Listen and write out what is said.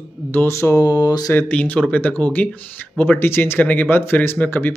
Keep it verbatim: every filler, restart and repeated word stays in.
दो सौ से तीन सौ रुपये तक होगी। वो पट्टी चेंज करने के बाद फिर इसमें कभी।